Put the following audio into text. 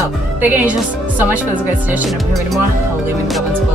Thank you just so much for this great suggestion. If you have any more, leave in the comments below.